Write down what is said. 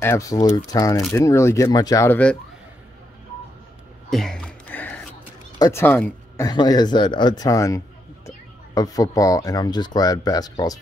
Absolute ton, and didn't really get much out of it. A ton, like I said, a ton of football, and I'm just glad basketball's